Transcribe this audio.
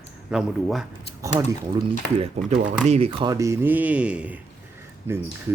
เรามาดูว่าข้อดีของรุ่นนี้คืออะไร ผมจะบอกว่านี่เลยข้อดีนี่ หนึ่งคือ